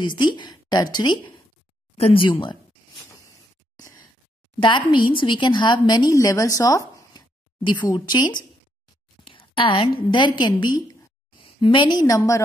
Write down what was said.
Is the tertiary consumer. That means we can have many levels of the food chains and there can be many number.